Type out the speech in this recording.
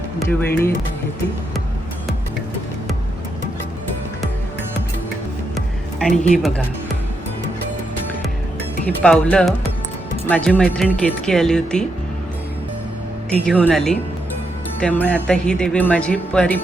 जी वेणी आहे ती. आणि ही बघा, ही पावलं माझी मैत्रीण केतकी आली होती, ती घेऊन आली. त्यामुळे आता ही देवी माझी.